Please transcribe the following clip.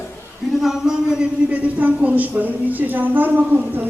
Günün anlam ve önemini belirten konuşmanın İlçe Jandarma Komutanı.